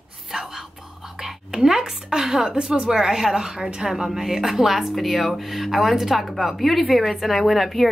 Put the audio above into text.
So helpful, okay. Next, this was where I had a hard time on my last video. I wanted to talk about beauty favorites and I went up here.